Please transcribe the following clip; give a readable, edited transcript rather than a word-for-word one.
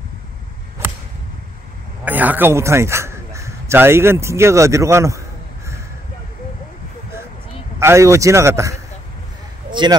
약간 우탄이다. 자, 이건 튕겨가 어디로 가노? 아이고, 지나갔다.